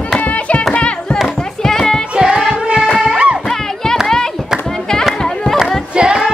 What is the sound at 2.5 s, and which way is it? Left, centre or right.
Music, centre.